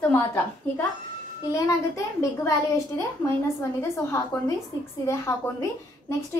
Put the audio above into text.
ಮಾತ್ರ. ಈಗ ಇಲ್ಲೇನಾಗುತ್ತೆ? Big value ಎಷ್ಟಿದೆ? -1 ಇದೆ. ಸೊ ಹಾಕೊಂಡ್ವಿ. 6 ಇದೆ, ಹಾಕೊಂಡ್ವಿ. ನೆಕ್ಸ್ಟ್.